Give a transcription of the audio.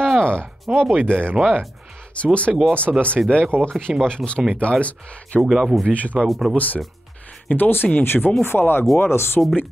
É uma boa ideia, não é? Se você gosta dessa ideia, coloca aqui embaixo nos comentários que eu gravo o vídeo e trago para você. Então é o seguinte, vamos falar agora sobre